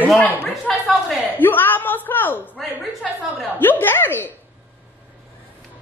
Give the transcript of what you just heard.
Come on. Retrace over that. You almost close. Wait, retrace over that. You got it.